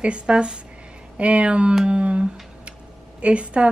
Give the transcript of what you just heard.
Estas